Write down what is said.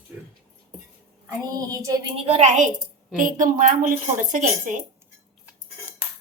आणि हे जे विनिगर आहे ते एकदम मामूली थोडंसं घ्यायचं आहे.